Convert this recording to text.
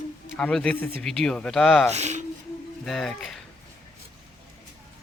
আমরা দেখতেছি ভিডিও বেটা, দেখ।